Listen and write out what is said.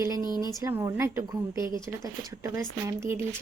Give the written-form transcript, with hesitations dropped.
নিয়ে নিয়েছিলাম, ওর না একটু ঘুম পেয়ে গেছিলো, তো একটা ছোট্ট করে স্ন্যাপ দিয়ে দিয়েছি।